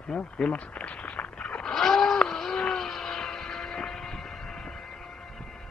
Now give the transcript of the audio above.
Ja, geh mal.